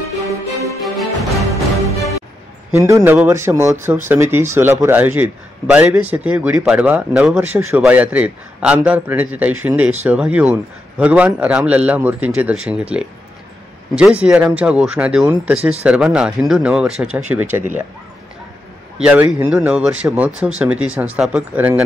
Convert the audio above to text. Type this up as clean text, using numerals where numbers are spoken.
हिंदू नववर्ष महोत्सव समिती सोलापूर आयोजित बाळेवेस येथे गुढीपाडवा नववर्ष शोभायात्रेत आमदार प्रणितीताई शिंदे सहभागी होऊन भगवान रामलल्ला मूर्तींचे दर्शन घेतले. जय सियारामच्या घोषणा देऊन तसेच सर्वांना हिंदू नववर्षाच्या शुभेच्छा दिल्या. यावेळी हिंदू नववर्ष महोत्सव समिती संस्थापक रंगनाथ.